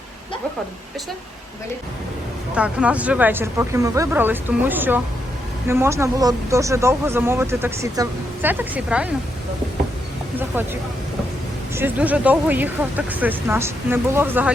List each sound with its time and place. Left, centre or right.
2.6 s speech: centre
11.7 s speech: centre